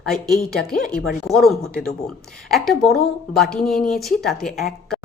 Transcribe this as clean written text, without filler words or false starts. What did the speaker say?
আর এইটাকে এবারে গরম হতে দেবো। একটা বড় বাটি নিয়ে নিয়েছি, তাতে 1 কাপ।